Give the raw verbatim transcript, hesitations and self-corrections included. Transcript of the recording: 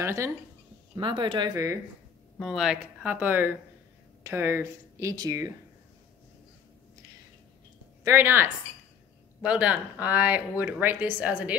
Jonathan, Mapo tofu, more like Hapo Tof Eat You. Very nice. Well done. I would rate this as a dish.